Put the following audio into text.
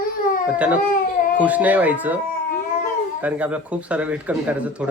पण त्यांना खुश नाही व्हायचं, कारण की आपल्याला खूप सारं वेट कमी करायचं थोडं.